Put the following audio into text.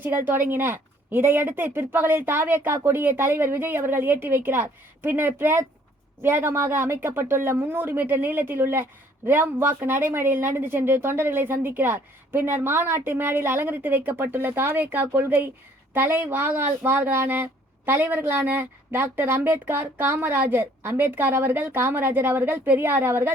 தொடங்கின. இதையடுத்து பிற்பகலில் தவெக கொடியை தலைவர் விஜய் அவர்கள் ஏற்றி வைக்கிறார். பின்னர் வேகமாக அமைக்கப்பட்டுள்ள 300 மீட்டர் நீளத்தில் உள்ள ரேம் வாக் நடைமேடையில் நடந்து சென்று தொண்டர்களை சந்திக்கிறார். பின்னர் மாநாட்டு மேடையில் அலங்கரித்து வைக்கப்பட்டுள்ள தவெக கொள்கை தலைவர்களான டாக்டர் அம்பேத்கர், காமராஜர், அம்பேத்கர் அவர்கள், காமராஜர் அவர்கள், பெரியார் அவர்கள்.